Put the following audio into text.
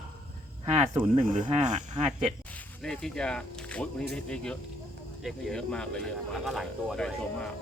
501หรือ557 เลขที่จะโอ๊ยวันนี้เลขเยอะ เลขเยอะมากเลยเยอะมาก แล้วก็หลายตัวด้วย หลายตัวมาก